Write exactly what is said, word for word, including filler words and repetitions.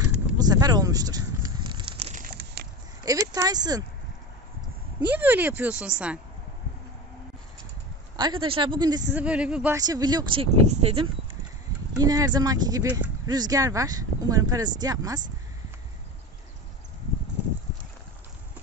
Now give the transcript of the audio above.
Bu sefer olmuştur. Evet Tyson. Niye böyle yapıyorsun sen? Arkadaşlar bugün de size böyle bir bahçe vlog çekmek istedim. Yine her zamanki gibi rüzgar var. Umarım parazit yapmaz.